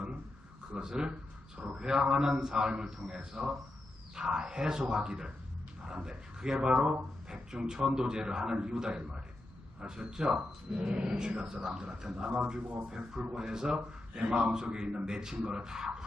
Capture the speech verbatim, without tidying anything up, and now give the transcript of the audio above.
그것을 서로 회향하는 삶을 통해서 다 해소하기를 바란다. 그게 바로 백중천도제를 하는 이유다 이 말이에요. 아셨죠? 네. 주변 사람들한테 나눠주고 베풀고 해서 내 마음속에 있는 맺힌 거를 다.